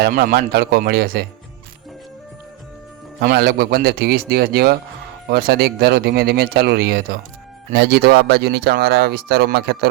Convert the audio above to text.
હમણાં માંડ તડકો મળ્યો છે. હમણાં લગભગ 15થી 20 દિવસ જેવો વરસાદ એક ધારો ધીમે ધીમે ચાલુ રહ્યો હતો. અને હજી તો આ બાજુ નીચાણવાળા વિસ્તારોમાં ખેતરો.